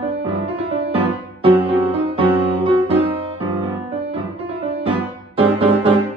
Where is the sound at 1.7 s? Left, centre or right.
Centre.